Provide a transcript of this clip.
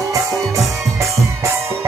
(no speech)